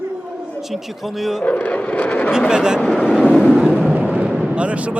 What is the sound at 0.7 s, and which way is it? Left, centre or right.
Speech, centre.